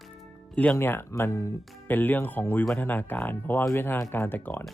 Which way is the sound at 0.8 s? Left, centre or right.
Left.